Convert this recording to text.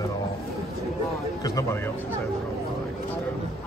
At all, because nobody else has had their own mic. So.